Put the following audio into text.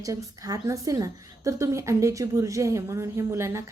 Chunks खात नसतील ना, तर तुम्ही अंड्याची भुर्जी आहे म्हणून हे मुलांना.